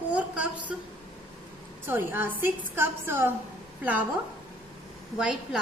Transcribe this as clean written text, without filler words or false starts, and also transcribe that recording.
6 cups flour, white flour.